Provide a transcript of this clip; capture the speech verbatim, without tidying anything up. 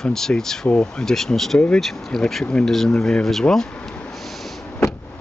Front seats for additional storage, electric windows in the rear as well.